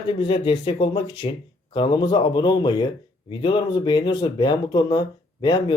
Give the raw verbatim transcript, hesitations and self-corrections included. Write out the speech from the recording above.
De bize destek olmak için kanalımıza abone olmayı, videolarımızı beğeniyorsanız beğen butonuna, beğenmiyorsanız